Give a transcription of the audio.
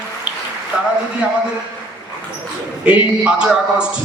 তারা যদি আমাদের এই 5ই আগস্ট।